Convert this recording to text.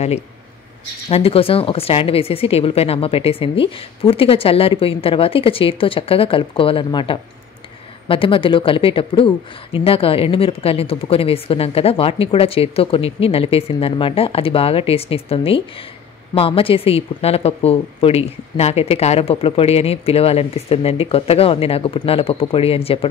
అందుకోసం ఒక స్టాండ్ వేసేసి టేబుల్ పైన అమ్మ పెట్టేసింది. పూర్తిగా చల్లారిపోయిన తర్వాత ఇక చేతితో చక్కగా కలుపుకోవాలన్నమాట. మధ్య మధ్యలో కలిపేటప్పుడు ఇందాక ఎండుమిరపకాయలని తుంపుకొని వేసుకున్నాం కదా, వాటిని కూడా చేతితో కొన్నింటిని నలిపేసిందనమాట. అది బాగా టేస్ట్ని ఇస్తుంది. మా అమ్మ చేసే ఈ పుట్నాల పప్పు పొడి నాకైతే కారం పప్పుల పొడి అని పిలవాలనిపిస్తుందండి. కొత్తగా ఉంది నాకు పుట్నాల పప్పు పొడి అని చెప్పడం.